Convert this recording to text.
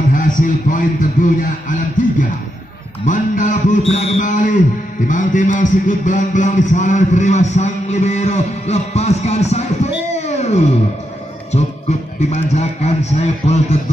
Hasil poin tentunya 6-3. Mandala Putra kembali, timang-timang sikut belang-belang di sana diterima sang libero, lepaskan Saiful, cukup dimanjakan Saiful tentu.